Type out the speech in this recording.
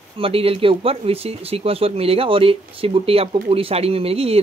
Material के ऊपर sequence work मिलेगा और ये सी बूटी आपको पूरी साड़ी में मिलेगी। ये।